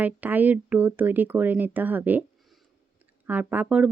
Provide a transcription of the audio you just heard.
Tight do তৈরি করে নিতে হবে। আর পাঁপড়।